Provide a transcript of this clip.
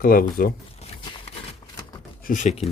Kılavuzu şu şekilde.